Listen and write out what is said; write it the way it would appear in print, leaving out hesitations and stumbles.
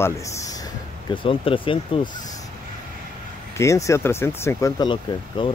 Que son 315 a 350 lo que cobran.